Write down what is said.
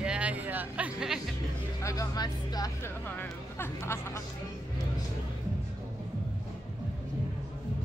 Yeah. I got my stash at home.